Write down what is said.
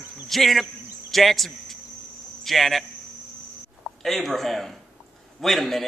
Janet Jackson, Janet. Abraham. Wait a minute.